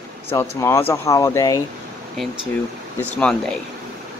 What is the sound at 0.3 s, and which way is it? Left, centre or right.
Speech, centre.